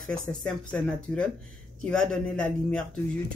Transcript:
C'est simple, c'est naturel, qui va donner la lumière toujours.